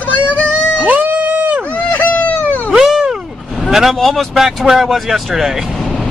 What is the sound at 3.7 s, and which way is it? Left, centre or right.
Vehicle, centre.